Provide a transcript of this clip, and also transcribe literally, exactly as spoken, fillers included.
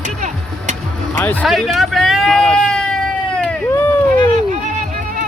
Ice cream Maraş.